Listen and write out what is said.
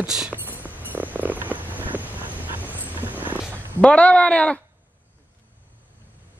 बड़ा बार यार।